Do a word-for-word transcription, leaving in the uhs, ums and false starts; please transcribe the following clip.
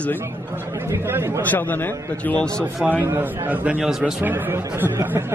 Chardonnay that you'll also find uh, at Daniel's restaurant.